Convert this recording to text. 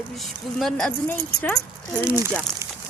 Bunların adı ne İkra? Karınca.